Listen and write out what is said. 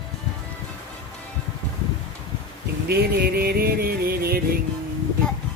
Ding, ding, ding, ding.